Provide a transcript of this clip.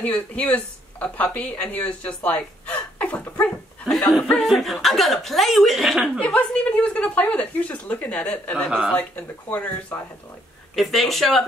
He was a puppy, and he was just like, I found a friend. I found a friend. I'm going to play with it. It wasn't even he was going to play with it. He was just looking at it, and it was like in the corner, so I had to like. If they show up